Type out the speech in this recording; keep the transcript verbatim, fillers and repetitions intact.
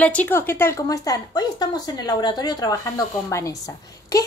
Hola chicos, ¿qué tal? ¿Cómo están? Hoy estamos en el laboratorio trabajando con Vanessa. ¿Qué